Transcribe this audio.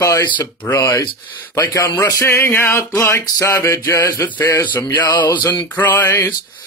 by surprise. They come rushing out like savages with fearsome yells and cries.